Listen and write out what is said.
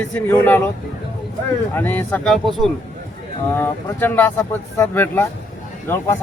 Medicine घेऊन आलो आणि सकाळपासून प्रचंड असा प्रतिसाद भेटला. जवळपास.